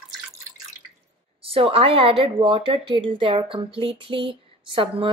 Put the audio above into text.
So I added water till they are completely submerged.